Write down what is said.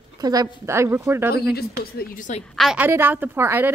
Because I recorded other things. You just posted it. You just like... I edit out the part. I edit